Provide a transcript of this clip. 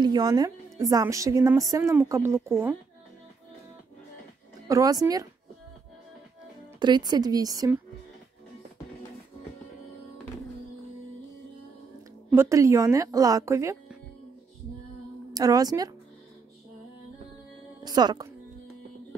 Ботильйони замшеві на масивному каблуку. Розмір 38. Ботильйони лакові. Розмір 40.